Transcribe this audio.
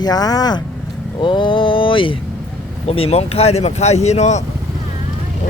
ยาโอ้ย บ่มีมองค่ายได้มาค่ายฮีเนาะ โอ